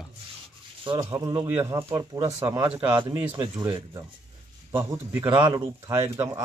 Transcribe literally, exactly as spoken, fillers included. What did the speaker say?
Sir, हम लोग यहाँ पर पूरा समाज का आदमी इसमें जुड़े, एकदम बहुत विकराल रूप था एकदम।